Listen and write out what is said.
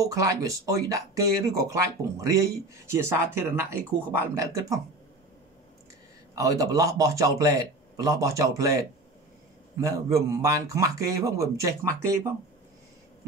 ខ្លាចវាស្អុយដាក់គេ ឬក៏ខ្លាចពង្រាយជាសាធារណៈអី ខួរក្បាលមិនដែលគិតផង ឲ្យតែប្រឡោះបោះចោលផ្លែត ប្រឡោះបោះចោលផ្លែតណា វាមិនបានខ្មាស់គេផង វាមិនចេះខ្មាស់គេផង។